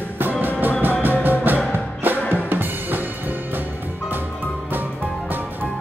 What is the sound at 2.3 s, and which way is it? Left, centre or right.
Drum kit, right.